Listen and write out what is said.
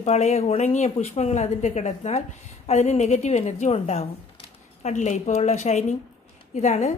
പഴയ ഉണങ്ങിയ പുഷ്പങ്ങൾ അതിന്റെ കിടന്നാൽ അതിന് നെഗറ്റീവ് എനർജി ഉണ്ടാവും. കണ്ടില്ലേ ഇപ്പോൾ ഉള്ള ഷൈനിങ്? ഇതാണ്.